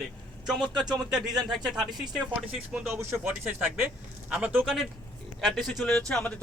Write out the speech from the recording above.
চমৎকার চমৎকার ডিজাইন থাকছে। 36 থেকে 46 পর্যন্ত অবশ্যই বডি সাইজ থাকবে। আমরা দোকানের অ্যাড্রেসে চলে যাচ্ছি। আমাদের।